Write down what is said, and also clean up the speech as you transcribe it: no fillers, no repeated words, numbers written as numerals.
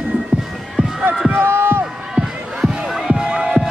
Let's go!